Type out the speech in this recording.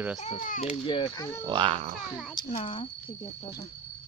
Растут. Вау. На, тебе тоже.